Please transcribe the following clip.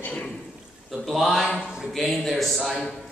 The blind regain their sight.